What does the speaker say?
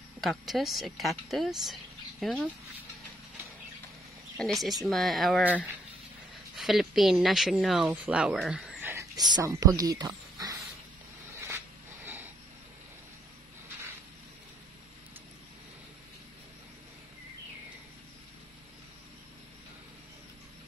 Cactus, a cactus, yeah. And this is our Philippine national flower, Sampaguita.